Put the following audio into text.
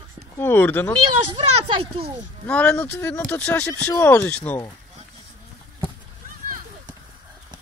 Kurde, no. Miłosz, wracaj tu! No ale no to trzeba się przyłożyć, no.